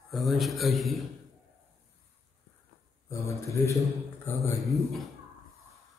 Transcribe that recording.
Ka gan shi ɗaki, ga ventilation, taga biyu.